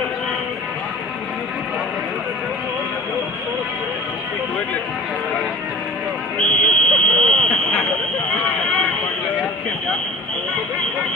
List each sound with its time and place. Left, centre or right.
6.3 s fire alarm: centre
8.4 s run: centre